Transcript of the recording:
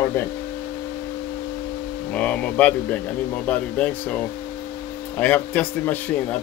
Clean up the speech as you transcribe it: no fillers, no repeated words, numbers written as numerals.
Bank. More battery bank. I need more battery bank. So I have tested machine. I